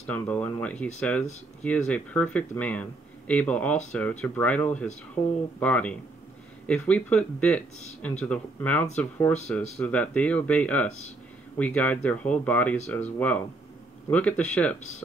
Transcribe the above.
Stumble in what he says. He is a perfect man, able also to bridle his whole body. If we put bits into the mouths of horses so that they obey us, we guide their whole bodies as well. Look at the ships.